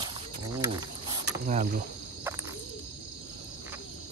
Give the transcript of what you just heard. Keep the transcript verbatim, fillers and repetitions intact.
โอ้ งามอยู่